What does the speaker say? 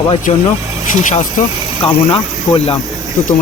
সবার জন্য সুস্বাস্থ্য কামনা করলাম। তো।